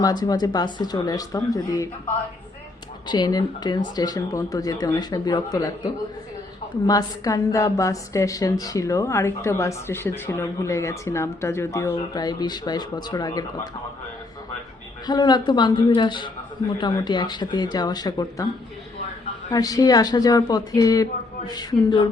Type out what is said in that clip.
মাঝে মাঝে বাসে চলে আসতাম, যদি ট্রেন স্টেশন পর্যন্ত যেতে অনেক সময় বিরক্ত লাগতো। তো মাসকান্দা বাস স্টেশন ছিল, আরেকটা বাস স্টেশন ছিল, ভুলে গেছি নামটা, যদিও প্রায় 20-22 বছর আগের কথা। ভালো লাগতো, বান্ধবীরা মোটামুটি একসাথে যাওয়া আসা করতাম। আর সেই আসা যাওয়ার পথে সুন্দর।